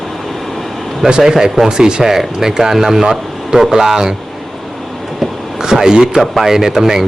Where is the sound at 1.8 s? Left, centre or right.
Right.